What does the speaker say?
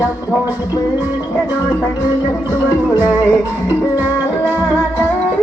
จำทนฝืนแค่นอนแต่น้ำสวงใน ลาลาลา